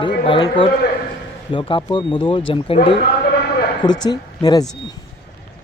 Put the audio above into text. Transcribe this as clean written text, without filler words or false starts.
Bagalkot, Lokapur, Mudhol, Jamkhandi, Kudachi, Miraj.